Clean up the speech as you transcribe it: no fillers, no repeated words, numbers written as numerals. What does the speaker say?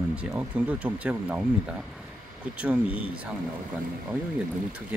경도 좀 제법 나옵니다. 9.2 이상은 나올 것 같네요. 여기 너무 특이해.